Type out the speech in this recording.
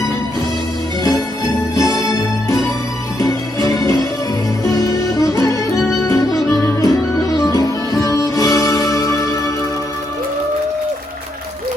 (no speech)